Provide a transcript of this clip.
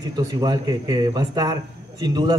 Éxitos igual que va a estar sin duda.